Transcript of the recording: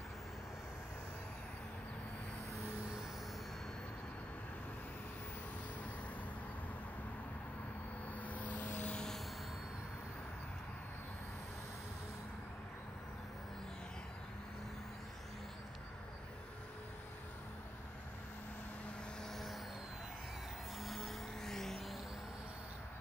(no speech)